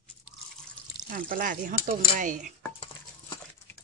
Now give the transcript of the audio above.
น้ำปลาร้าที่เราต้มไว้